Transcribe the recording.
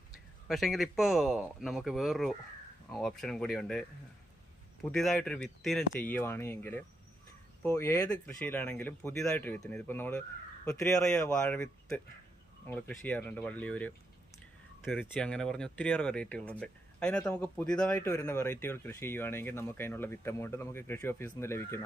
പക്ഷേങ്കിൽ ഇപ്പോൾ നമുക്ക് വേറൊരു ഓപ്ഷനും കൂടിയുണ്ട്. പുതിയതായിട്ടൊരു വിത്തിനം ചെയ്യുവാണെങ്കിൽ, ഇപ്പോൾ ഏത് കൃഷിയിലാണെങ്കിലും പുതിയതായിട്ടൊരു വിത്തിനം, ഇതിപ്പോൾ നമ്മൾ ഒത്തിരിയേറെ വാഴവിത്ത് നമ്മൾ കൃഷി ചെയ്യാറുണ്ട്. വള്ളിയൂർ, തിരുച്ചി, അങ്ങനെ പറഞ്ഞ ഒത്തിരിയേറെ വെറൈറ്റികളുണ്ട്. അതിനകത്ത് നമുക്ക് പുതിയതായിട്ട് വരുന്ന വെറൈറ്റികൾ കൃഷി ചെയ്യുകയാണെങ്കിൽ നമുക്ക് അതിനുള്ള വിത്ത് എമൗണ്ട് നമുക്ക് കൃഷി ഓഫീസിൽ നിന്ന് ലഭിക്കുന്ന.